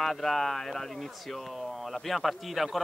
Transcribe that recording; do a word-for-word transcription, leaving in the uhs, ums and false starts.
Era all'inizio la prima partita ancora.